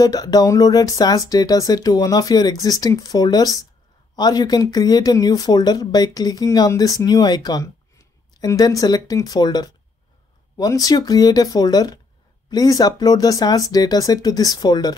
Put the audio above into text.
That downloaded SAS dataset to one of your existing folders, or you can create a new folder by clicking on this new icon and then selecting folder. Once you create a folder, please upload the SAS dataset to this folder.